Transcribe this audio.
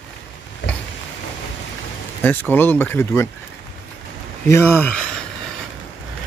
Iskooladun baa kala duwan yaa.